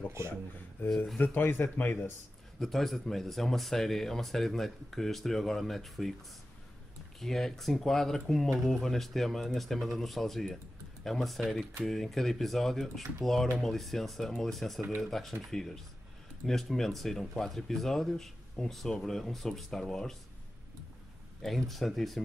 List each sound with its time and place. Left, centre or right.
0.8 s speech: centre
2.6 s speech: centre
7.2 s speech: centre
21.4 s speech: centre